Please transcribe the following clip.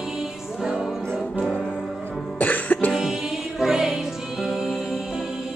Though the world be raging.